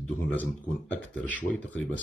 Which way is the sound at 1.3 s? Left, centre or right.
Centre.